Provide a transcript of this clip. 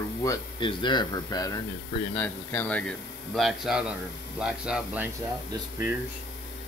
What is there of her pattern is pretty nice. It's kind of like it blacks out on her, blacks out, blanks out, disappears.